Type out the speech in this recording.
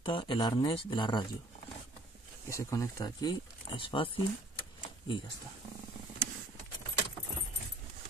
El arnés de la radio, que se conecta aquí, es fácil y ya está.